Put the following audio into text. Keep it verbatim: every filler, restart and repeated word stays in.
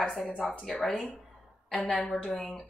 Five seconds off to get ready. And then we're doing